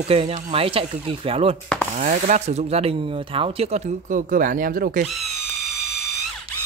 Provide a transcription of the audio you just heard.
Ok nhá, máy chạy cực kỳ khỏe luôn. Đấy, các bác sử dụng gia đình tháo chiếc các thứ cơ bản em rất ok.